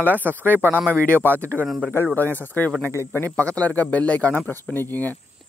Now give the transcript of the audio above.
Subscribe பண்ணாமல் video பார்த்துட்டு இருக்க நண்பர்கள் உடனே சப்ஸ்கிரைப் பட்டனை கிளிக் பண்ணி பக்கத்தில் இருக்க பெல் ஐக்கானை ப்ரெஸ் பண்ணிக்கோங்க.